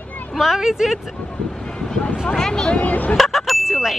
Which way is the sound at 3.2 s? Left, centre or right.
Centre.